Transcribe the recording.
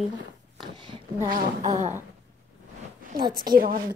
Now, let's get on.